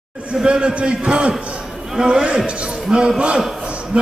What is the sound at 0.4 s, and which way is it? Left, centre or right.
A man's voice, right.